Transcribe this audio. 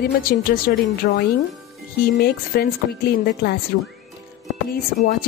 Very much interested in drawing. He makes friends quickly in the classroom. Please watch.